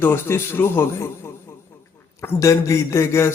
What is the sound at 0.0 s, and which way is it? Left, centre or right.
Speech, left.